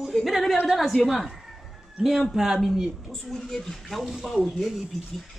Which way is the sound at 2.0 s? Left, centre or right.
Right.